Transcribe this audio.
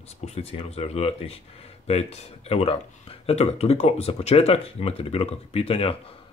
spustiti cijenu za još dodatnih 5 eura. Eto ga, toliko za početak. Imate li bilo kakvih pitanja?